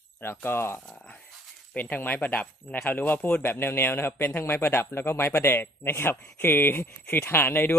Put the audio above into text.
แล้วก็ เป็นทั้งไม้ประดับนะครับ หรือว่าพูดแบบแนวๆนะครับ เป็นทั้งไม้ประดับแล้วก็ไม้ประแดกนะครับ คือทานได้ด้วย